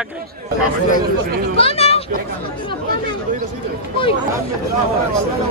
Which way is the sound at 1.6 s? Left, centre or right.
Centre.